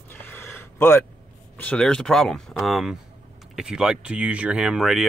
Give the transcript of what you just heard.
But, so there's the problem. If you'd like to use your ham radio